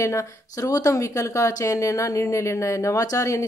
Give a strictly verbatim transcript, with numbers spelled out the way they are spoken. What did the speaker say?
लेना, सर्वोत्तम विकल्प का चयन लेना, निर्णय लेना है। नवाचार यानी।